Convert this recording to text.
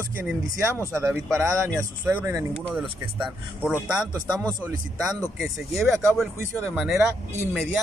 Quien indiciamos a David Parada, ni a su suegro, ni a ninguno de los que están. Por lo tanto, estamos solicitando que se lleve a cabo el juicio de manera inmediata.